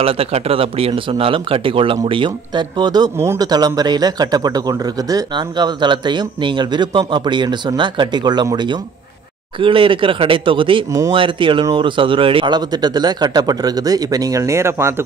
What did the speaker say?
தளத்தை கட்டுறது அப்படி என்று சொன்னாலும் கட்டிக்கொள்ள முடியும். தற்போது 3 தளம் வரையில கட்டப்பட்டு கொண்டிருக்குது. நான்காவது தளத்தையும் நீங்கள் விருப்பம் அப்படி என்று சொன்னால் கட்டிக்கொள்ள முடியும். கீழே இருக்கிற கடை தொகுதி 3700 சதுர அடி அளவு திட்டத்தில் கட்டப்பட்டிருக்குது. இப்போ நீங்கள் நேராக பார்த்து